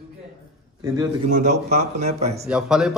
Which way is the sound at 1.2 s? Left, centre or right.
Right.